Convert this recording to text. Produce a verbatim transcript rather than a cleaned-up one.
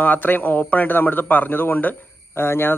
അത്രയും ഓപ്പണായിട്ട് നമ്മുടെ അടുത്ത് പറഞ്ഞതുകൊണ്ട് ഞാൻ.